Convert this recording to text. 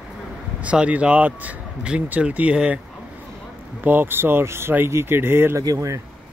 सारी रात ड्रिंक चलती है, बॉक्स और सराइगी के ढेर लगे हुए हैं।